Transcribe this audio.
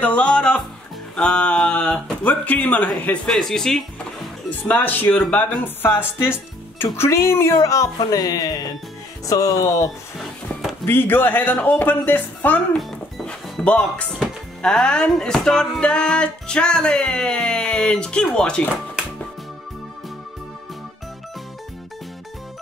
A lot of whipped cream on his face, you see? Smash your button fastest to cream your opponent. So we go ahead and open this fun box and start the challenge. Keep watching.